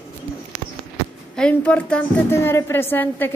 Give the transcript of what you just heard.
È importante tenere presente che